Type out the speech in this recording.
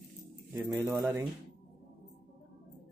ये मेल वाला रिंग।